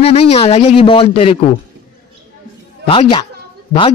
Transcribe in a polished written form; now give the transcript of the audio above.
में नहीं आ लगेगी बॉल तेरे को। भाग जा, भाग।